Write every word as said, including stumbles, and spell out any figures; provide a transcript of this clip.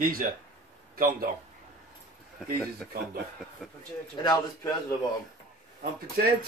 Geezer. Condom. Geezer's a condom. And Eldest person at the bottom. And potato.